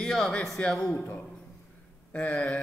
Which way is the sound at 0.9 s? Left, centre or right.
Left.